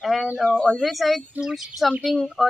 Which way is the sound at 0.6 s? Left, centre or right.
Centre.